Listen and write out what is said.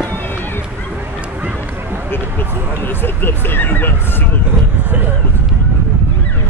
Then it puts it on there. It does say U.S. Single U.S.